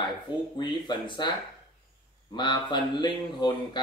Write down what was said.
Phú quý phần xác, mà phần linh hồn.